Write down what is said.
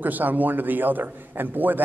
on one or the other. And boy,